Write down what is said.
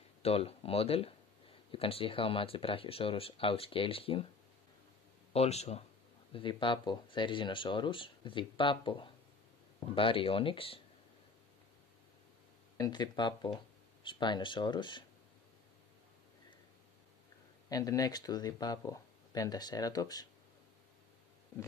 Tall model. You can see how much the Brachiosaurus outscales him. Also, the Papo Therizinosaurus, the Papo Baryonyx, and the Papo Spinosaurus, and next to the Papo Pentaceratops,